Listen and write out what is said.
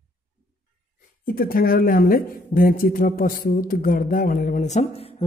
यी तथ्याङ्कहरूलाई हामीले भेन चित्र प्रस्तुत गर्दा भनेर भनेछौँ।